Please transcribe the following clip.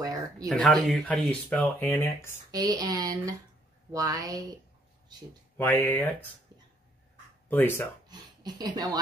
And how do you spell Anyax? A-N-Y, shoot. Y-A-X? Yeah. Believe so. A-N-Y.